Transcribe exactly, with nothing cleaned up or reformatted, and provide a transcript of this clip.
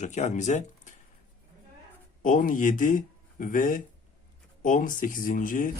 Yani bize on yedi ve on sekizinci.